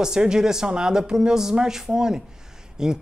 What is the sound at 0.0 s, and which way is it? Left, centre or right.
Speech, centre.